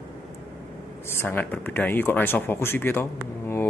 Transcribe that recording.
Sangat berbeda. Ini kok ra iso fokus sih, piye to?